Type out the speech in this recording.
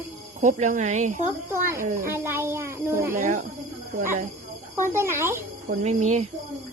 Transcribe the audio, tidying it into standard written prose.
ครบแล้วไง ครบตัว เออ อะไรอ่ะหนู ครบแล้ว ตัวอะไร คนไปไหน คนไม่มี